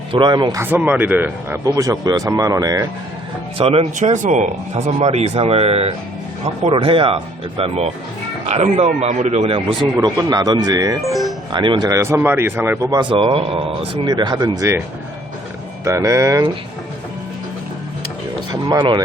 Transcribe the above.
도라에몽 5마리를 뽑으셨고요. 3만원에. 저는 최소 5마리 이상을 확보를 해야 일단 뭐 아름다운 마무리로 그냥 무승부로 끝나던지, 아니면 제가 6마리 이상을 뽑아서 승리를 하든지. 일단은 3만원에.